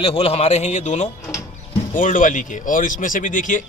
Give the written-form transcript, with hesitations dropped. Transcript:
Whole हमारे हैं ये दोनों ओल्ड वाली के, और इसमें से भी देखिए।